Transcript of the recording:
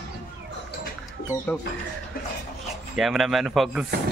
Focus. Cameraman focus.